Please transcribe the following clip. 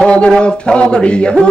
Toggerov, toggery,